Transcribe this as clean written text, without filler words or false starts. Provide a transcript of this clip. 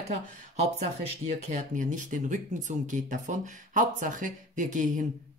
Hauptsache, Stier kehrt mir nicht den Rücken zu und geht davon. Hauptsache, wir gehen.